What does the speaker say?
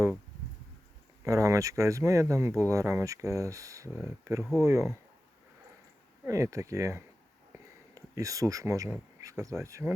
Рамочка з медом, була рамочка з пергою. І такі, і суш, можна сказати.